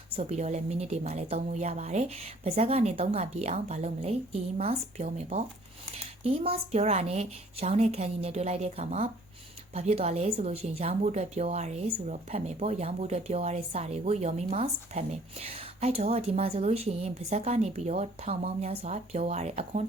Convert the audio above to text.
ဆိုပြီးတော့လည်း minute တွေမှာလည်းသုံးလို့ရပါတယ်။ပါးစပ်ကနေသုံးခါပြည့်အောင်ဘာလုပ်မလဲ။ 言います ပြောမယ်ပေါ့။ 言います ပြောတာနဲ့ရောင်းတဲ့ခန်းကြီးနဲ့တွေ့လိုက်တဲ့အခါမှာဘာဖြစ်သွားလဲဆိုလို့ရှိရင်ရောင်းဖို့အတွက်ပြောရတယ်ဆိုတော့ဖတ်မယ်ပေါ့။ရောင်းဖို့အတွက်ပြောရတဲ့စာတွေကို 読みます ဖတ်မယ်။အဲ့တော့ဒီမှာဆိုလို့ရှိရင်ပါးစပ်ကနေပြီးတော့ထောင်ပေါင်းများစွာပြောရတယ်အခွန်း။